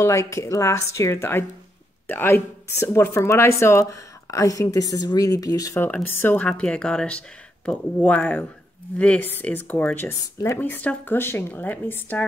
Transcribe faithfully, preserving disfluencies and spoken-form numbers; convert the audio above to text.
Like last year, I, I, what from what I saw, I think this is really beautiful. I'm so happy I got it. But wow, this is gorgeous. Let me stop gushing. Let me start.